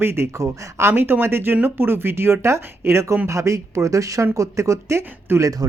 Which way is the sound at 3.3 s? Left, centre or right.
Right.